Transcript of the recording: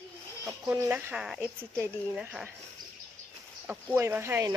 ขอบคุณนะคะ FC ใจดีนะคะ เอากล้วยมาให้เนาะ